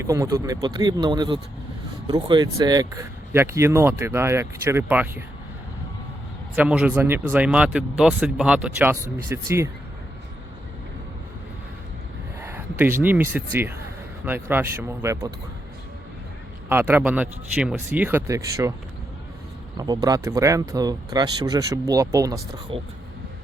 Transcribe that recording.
Нікому тут не потрібно, вони тут рухаються як єноти, да, як черепахи. Це може займати досить багато часу, місяці, тижні, місяці, в найкращому випадку. А треба на чимось їхати, якщо або брати в rent, то краще вже, щоб була повна страховка.